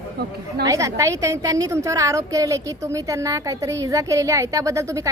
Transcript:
Okay, नाव ऐका ताई, त्यांनी तुमच्यावर आरोप केलेले की तुम्ही त्यांना काहीतरी इजा केलेली आहे, त्याबद्दल तुम्ही काय?